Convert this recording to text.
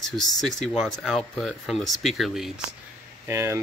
to 60 watts output from the speaker leads. And